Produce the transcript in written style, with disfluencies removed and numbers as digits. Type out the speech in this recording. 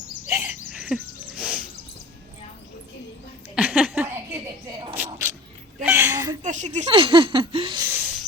त्याच्यामुळे तशी दिसते.